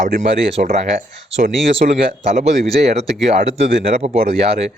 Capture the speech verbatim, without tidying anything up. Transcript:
அப்படி மாதிரி சொல்கிறாங்க. ஸோ நீங்கள் சொல்லுங்கள், தளபதி விஜய் இடத்துக்கு அடுத்தது நிரப்ப போகிறது யார்?